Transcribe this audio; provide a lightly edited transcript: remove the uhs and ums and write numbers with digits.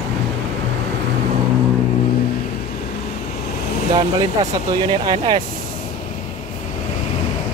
Dan melintas satu unit ANS.